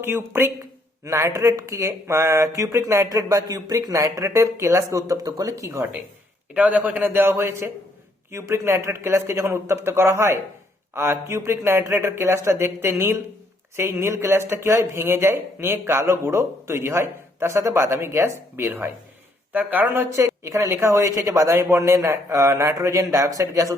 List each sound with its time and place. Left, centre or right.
0.0 s a man's voice: right
1.0 s a man's voice: right
3.1 s a man's voice: right
6.5 s a man's voice: right
19.5 s a man's voice: right
19.9 s a man's voice: right